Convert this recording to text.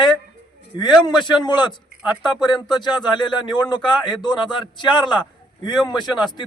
EVM मशीनमुळेच आतापर्यंतच्या झालेल्या निवडणुका हे 2004ला EVM machine.